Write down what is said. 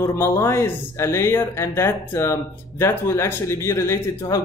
Normalize a layer, and that will actually be related to how.